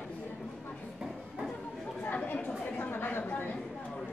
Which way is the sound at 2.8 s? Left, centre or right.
Left.